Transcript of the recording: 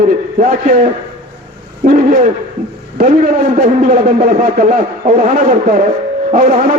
ಯಾಕೆ ನಿಮಗೆ ದನಿಗಳಾದಂತಹ ಹಿಂದೂಗಳ ಬೆಂಬಲ ಸಾಕಲ್ಲ? ಅವರು ಹಣ ಕೊಡ್ತಾರೆ, ಅವರ ಹಣ.